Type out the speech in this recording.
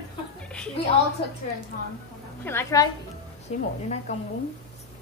We all took turns, hon. Can I try? Xí muội cho nó công bún.